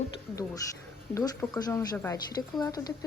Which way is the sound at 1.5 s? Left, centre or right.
Centre.